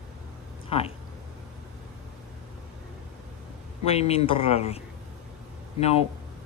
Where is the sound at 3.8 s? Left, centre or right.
Left.